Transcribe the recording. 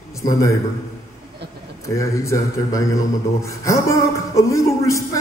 It's my neighbor. Yeah, he's out there banging on my door. How about a little respect?